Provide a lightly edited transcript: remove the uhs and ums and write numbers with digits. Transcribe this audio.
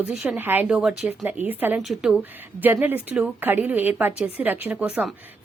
Position hand over చేసిన ఈ స్థలం చుట్టూ జర్నలిస్టులు ఖడీలు ఏర్పాటు చేసి రక్షణ కోసం.